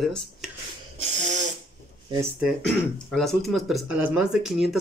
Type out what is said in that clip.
A las más de 500.